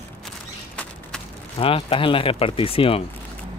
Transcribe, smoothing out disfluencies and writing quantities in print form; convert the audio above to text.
Ah, estás en la repartición.